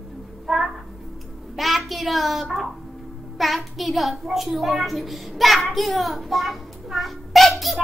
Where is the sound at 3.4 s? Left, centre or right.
Centre.